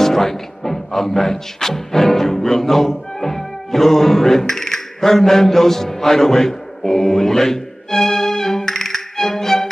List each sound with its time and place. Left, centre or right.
0.0 s speech: centre